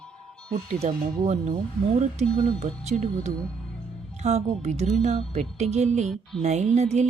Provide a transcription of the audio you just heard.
ಹುಟ್ಟಿದ ಮಗುವನ್ನು 3 ತಿಂಗಳು ಬಚ್ಚಿಡುವುದು ಹಾಗೂ ಬಿದಿರಿನ ಪೆಟ್ಟಿಗೆಯಲ್ಲಿ ನೈಲ್ ನದಿಯಲ್ಲಿ.